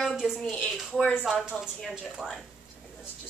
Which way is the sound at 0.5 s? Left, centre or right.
Left.